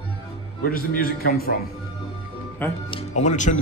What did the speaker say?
Where does the music come from? Huh? I want to turn the